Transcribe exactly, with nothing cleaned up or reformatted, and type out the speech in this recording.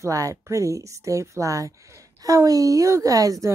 Fly, pretty, stay fly. How are you guys doing?